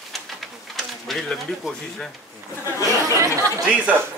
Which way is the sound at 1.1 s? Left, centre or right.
Centre.